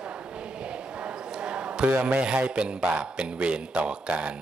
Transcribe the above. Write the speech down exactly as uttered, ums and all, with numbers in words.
เพื่อไม่ให้เป็นบาปเป็นเวรต่อกัน